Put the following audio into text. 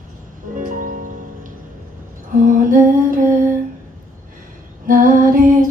오늘은 날이.